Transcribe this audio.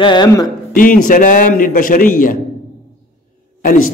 دين سلام للبشرية.